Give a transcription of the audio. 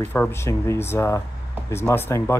Refurbishing these Mustang buckets.